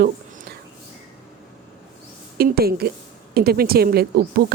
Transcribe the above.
ఇంతే, ఇంతకుమించి ఏం లేదు. ఉప్పు.